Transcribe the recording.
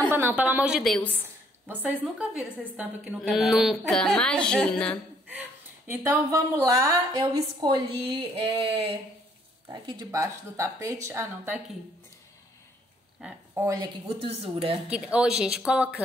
Não, pelo amor de Deus. Vocês nunca viram essa estampa aqui no canal. Nunca, imagina. Então vamos lá, eu escolhi, tá aqui debaixo do tapete. Ah, não, tá aqui. Olha que gostosura. Ô, gente, coloca.